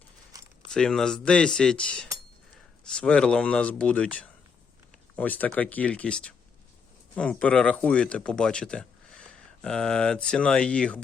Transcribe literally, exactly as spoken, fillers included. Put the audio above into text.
Це у нас десять. Сверла у нас будуть ось така кількість. Ну, перерахуєте, побачите. Е, Ціна їх.